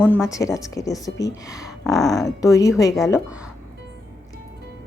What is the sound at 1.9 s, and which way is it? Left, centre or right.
Speech, centre.